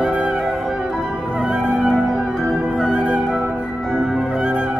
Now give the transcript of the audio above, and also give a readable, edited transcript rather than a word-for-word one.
(no speech)